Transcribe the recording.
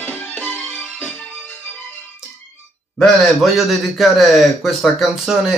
Bene, voglio dedicare questa canzone.